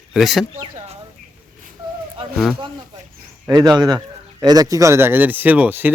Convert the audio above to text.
দেখছেন? হ্যাঁ, এই দেখ, এই দেখ, এই দেখ কি করে দেখ, এই যে ছিড়বো, ছিঁড়ে।